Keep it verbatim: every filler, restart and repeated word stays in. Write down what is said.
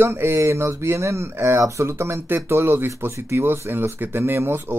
Eh, nos vienen eh, absolutamente todos los dispositivos en los que tenemos.